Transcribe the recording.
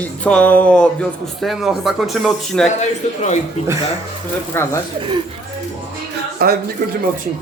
I co w związku z tym? No chyba kończymy odcinek. Ale już tu kroi pizzę, proszę pokazać. Ale nie kończymy odcinka.